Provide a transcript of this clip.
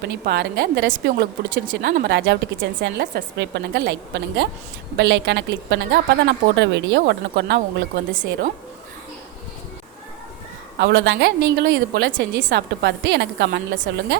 பண்ணி பாருங்கள். இந்த ரெசிபி உங்களுக்கு பிடிச்சிருந்துச்சின்னா நம்ம ராஜாவட்டி கிச்சன் சேனலை சப்ஸ்கிரைப் பண்ணுங்கள், லைக் பண்ணுங்கள், பெல் ஐக்கானை கிளிக் பண்ணுங்கள். அப்போ தான் நான் போடுற வீடியோ உடனுக்குடனே உங்களுக்கு வந்து சேரும். அவ்வளோதாங்க. நீங்களும் இது போல் செஞ்சு சாப்பிட்டு பார்த்துட்டு எனக்கு கமெண்டில் சொல்லுங்கள்.